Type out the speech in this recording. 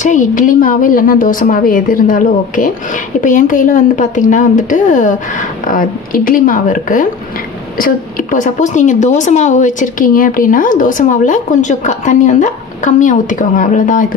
இட்லி மாவு இல்லைன்னா தோசை மாவு எது இருந்தாலும் ஓகே. இப்போ என் கையில் வந்து பார்த்திங்கன்னா வந்துட்டு இட்லி மாவு இருக்குது. ஸோ இப்போ சப்போஸ் நீங்கள் தோசை மாவு வச்சுருக்கீங்க அப்படின்னா தோசை மாவில் கொஞ்சம் தண்ணி வந்து கம்மியாக ஊற்றிக்கோங்க, அவ்வளோதான்.